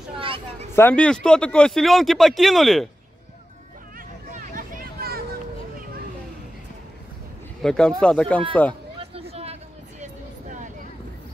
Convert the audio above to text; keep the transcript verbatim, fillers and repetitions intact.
Самби, что такое? Селенки покинули? До конца, до конца. Можно шагом идти, если устали.